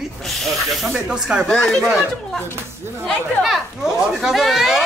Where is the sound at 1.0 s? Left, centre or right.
Centre.